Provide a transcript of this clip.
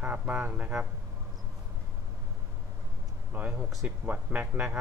ภาพบ้างนะครับ 160 วัตต์ max นะครับ